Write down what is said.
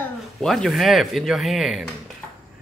What you have in your hand?